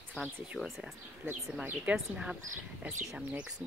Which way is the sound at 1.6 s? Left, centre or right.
Centre.